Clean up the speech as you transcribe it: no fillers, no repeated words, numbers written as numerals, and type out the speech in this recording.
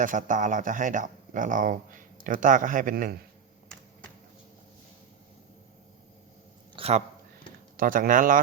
แต่ star เราจะให้ดับ แล้วเราเดลต้าก็ให้เป็น 1 ครับ ต่อจากนั้นเรา